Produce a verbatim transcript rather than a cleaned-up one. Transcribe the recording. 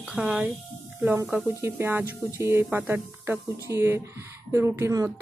খায়। লঙ্কা কুচি, পেঁয়াজ কুচি, এই পাতাটা কুচিয়ে রুটির মধ্যে।